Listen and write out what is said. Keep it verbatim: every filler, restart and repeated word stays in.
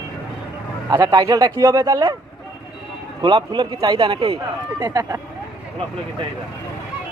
আচ্ছা, টাইটেলটা কি হবে তাহলে? গোলাপ ফুলের কি চাহিদা নাকি? গোলাপ ফুলের কি চাহিদা।